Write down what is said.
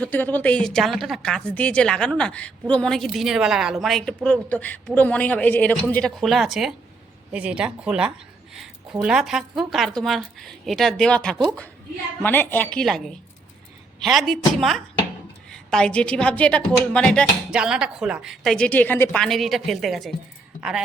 সত্যি কথা বলতে এই জানলাটা না কাঁচ দিয়ে যে লাগানো না, পুরো মনে কি দিনের বেলার আলো, মানে একটু পুরো পুরো মনে হবে। এই যে এরকম যেটা খোলা আছে, এই যে এটা খোলা খোলা থাকুক আর তোমার এটা দেওয়া থাকুক, মানে একই লাগে। হ্যাঁ দিচ্ছি মা। তাই জেঠি ভাবছে এটা খোল, মানে এটা জানলাটা খোলা, তাই জেঠি এখান দিয়ে পানের এটা ফেলতে গেছে। আর।